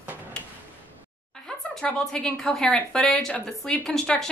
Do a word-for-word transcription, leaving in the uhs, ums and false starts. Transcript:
I had some trouble taking coherent footage of the sleeve construction.